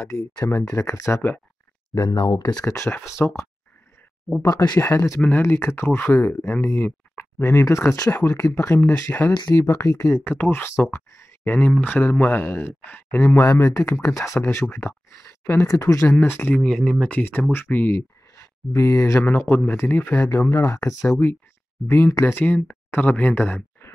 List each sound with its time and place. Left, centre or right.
0.1 s speech: left
2.3 s speech: left
2.6 s speech: left
4.4 s speech: left
10.1 s speech: left
13.4 s speech: left
15.6 s speech: left
16.6 s speech: centre
17.2 s speech: left
18.3 s a sound: left
19.2 s speech: left
20.2 s speech: left
21.9 s speech: left